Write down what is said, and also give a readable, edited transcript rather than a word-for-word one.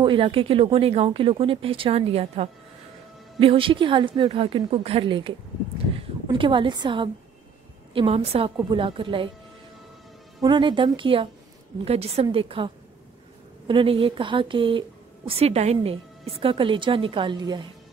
इलाके के लोगों ने, गांव के लोगों ने पहचान लिया था। बेहोशी की हालत में उठा के उनको घर ले गए। उनके वालिद साहब इमाम साहब को बुला कर लाए। उन्होंने दम किया, उनका जिस्म देखा। उन्होंने ये कहा कि उसी डाइन ने इसका कलेजा निकाल लिया है।